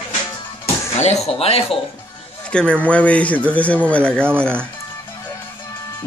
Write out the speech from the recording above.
Me alejo, me alejo. Es que me mueve y entonces se mueve la cámara.